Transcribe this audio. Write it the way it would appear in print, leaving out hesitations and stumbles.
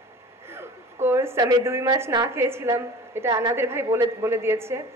Course আমি 2 মাস না খেয়েছিলাম, এটা নাদের ভাই বলে দিয়েছে।